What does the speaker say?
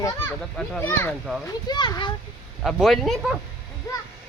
ગદપ કાઢવામાં નહીં વાંધો આવે. આ બોલ નહીં પણ.